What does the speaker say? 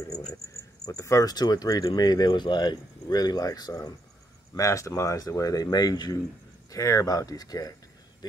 Anyway. But the first two or three, to me, they was like really like some masterminds, the way they made you care about these characters.